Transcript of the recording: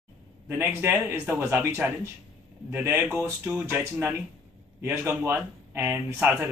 The next dare is the Wasabi Challenge. The dare goes to Jai Chandani, Yash Gangwal and Sarthak.